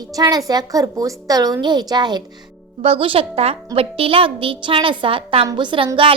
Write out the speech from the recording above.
छान अशा खरपूस तळून घ्यायच्या आहेत. बघू शकता, बट्टीला अगदी छान असा तांबूस रंग.